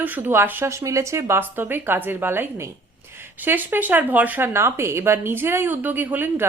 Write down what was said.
শুধু আশ্বাস মিলেছে, বাস্তবে কাজের বালাই নেই। শেষমেশ আর ভরসা না পেয়ে এবার নিজেরাই উদ্যোগী হলেন।